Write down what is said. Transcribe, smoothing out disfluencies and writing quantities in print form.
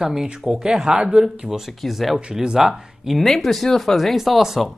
Qualquer hardware que você quiser utilizar e nem precisa fazer a instalação.